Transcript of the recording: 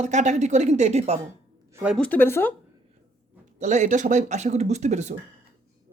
কাটাকাটি করে কিন্তু এটাই পাবো। সবাই বুঝতে পেরেছো? তাহলে এটা সবাই আশা করি বুঝতে পেরেছো।